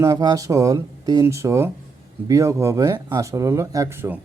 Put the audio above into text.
মুনাফা আসল 300 বিয়োগ হবে আসল হলো 100।